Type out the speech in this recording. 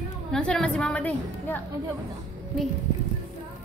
Nasa naman si Mama day? Ya, Bi.